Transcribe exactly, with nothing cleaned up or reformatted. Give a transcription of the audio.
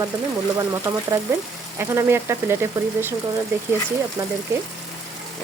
মাধ্যমে মূল্যবান মতামত রাখবেন। এখন আমি একটা প্লেটে পরিবেশন করে দেখিয়েছি আপনাদেরকে।